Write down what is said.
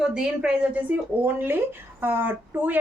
So దీని price వచ్చేసి only 2.